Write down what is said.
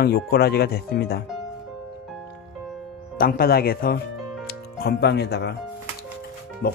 요꼬라지가 됐습니다. 땅바닥에서 건빵에다가.